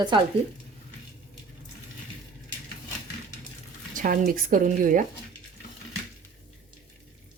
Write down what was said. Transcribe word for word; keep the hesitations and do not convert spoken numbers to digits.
चालतील. छान मिक्स करून घेऊया.